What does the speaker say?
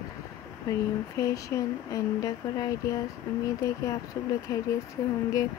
Mariam fashion and decor ideas. उम्मीद है कि आप सब लोग खैरियत से होंगे।